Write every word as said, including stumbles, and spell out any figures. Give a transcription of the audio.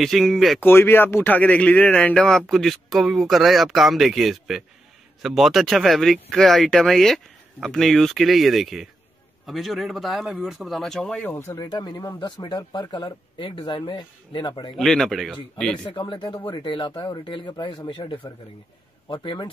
Finishing कोई भी आप उठा के देख लीजिए, रैंडम आपको जिसको भी वो कर रहा है, आप काम देखिए इस पे। सब बहुत अच्छा फैब्रिक का आइटम है ये अपने यूज के लिए। ये देखिए, अब ये जो रेट बताया मैं व्यूअर्स को बताना चाहूंगा, ये होलसेल रेट है। मिनिमम दस मीटर पर कलर एक डिजाइन में लेना पड़ेगा। लेना पड़ेगा जी। अगर इससे कम लेते हैं तो वो रिटेल आता है और रिटेल के प्राइस हमेशा डिफर करेंगे। और पेमेंट।